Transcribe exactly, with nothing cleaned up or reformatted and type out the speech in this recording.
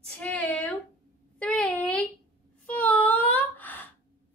Two, three, four.